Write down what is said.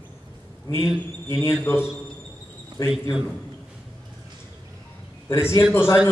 1521. 300 años.